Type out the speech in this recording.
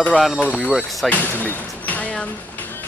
Another animal that we were excited to meet. I am.